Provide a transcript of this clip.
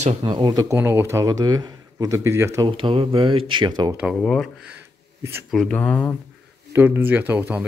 Orada qonaq otağıdır. Burada bir yataq otağı və iki yataq otağı var. 3 buradan. Dördüncü yataq otağını da.